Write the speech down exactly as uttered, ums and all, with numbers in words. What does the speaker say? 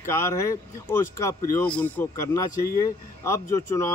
है और इसका प्रयोग उनको करना चाहिए। अब जो चुनाव।